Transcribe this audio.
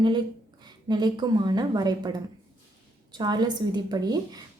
நிலைக்குமான வரைபடம். சார்லஸ் விதிப்படி.